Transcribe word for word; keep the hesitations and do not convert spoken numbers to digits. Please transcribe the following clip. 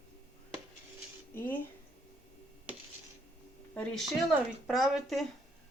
І рішила відправити.